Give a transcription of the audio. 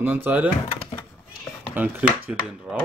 Anderen Seite. Dann kriegt ihr den raus.